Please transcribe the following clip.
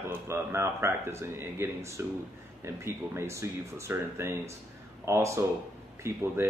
Of malpractice and getting sued, and people may sue you for certain things. Also, people